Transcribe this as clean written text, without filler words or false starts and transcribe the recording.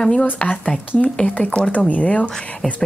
Amigos, hasta aquí este corto video. Espero